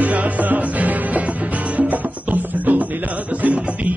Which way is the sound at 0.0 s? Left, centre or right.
Right.